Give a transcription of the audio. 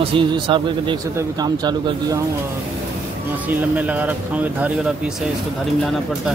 Machine साफ करके देख सकते हैं, अभी काम चालू कर दिया हूँ और मशीन लंबे लगा रखा हूँ। ये धारी वाला पीस है, इसको धारी मिलाना पड़ता है।